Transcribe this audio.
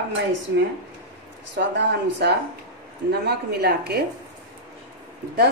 अब मैं इसमें स्वादानुसार नमक मिला के 10।